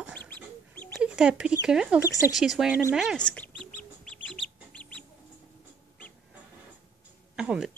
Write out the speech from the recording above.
Look at that pretty girl. Looks like she's wearing a mask. Oh,